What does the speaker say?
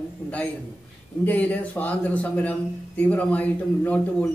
ഉണ്ടായിരുന്നു. ഇന്ത്യയിലെ സ്വാതന്ത്ര്യ സമരം തീവ്രമായിട്ട് മുന്നോട്ട്.